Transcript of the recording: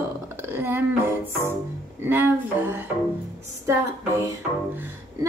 Limits, never stop me.